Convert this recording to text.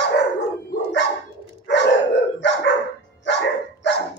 (no speech)